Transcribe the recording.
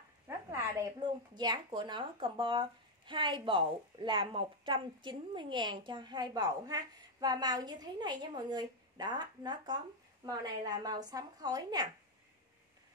Rất là đẹp luôn. Giá của nó combo hai bộ là 190.000 cho hai bộ ha. Và màu như thế này nha mọi người. Đó, nó có màu này là màu xám khói nè.